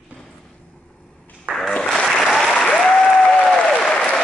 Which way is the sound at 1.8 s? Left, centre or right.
Centre.